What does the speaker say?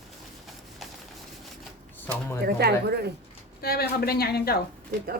20,000 จะกระจายเขาด้วย ได้ไปเขาไปได้ยังยังเจ้า จะเอา